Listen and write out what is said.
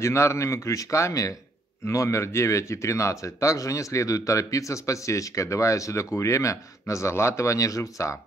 Одинарными крючками номер 9 и 13 также не следует торопиться с подсечкой, давая судаку время на заглатывание живца.